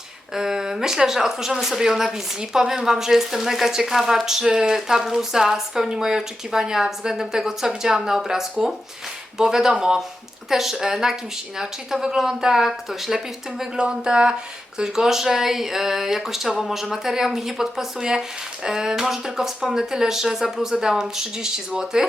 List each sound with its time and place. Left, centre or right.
0.3 s speech: centre
13.7 s speech: centre